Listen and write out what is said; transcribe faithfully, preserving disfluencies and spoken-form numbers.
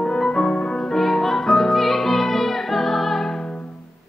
Che qua tutti chiamerai.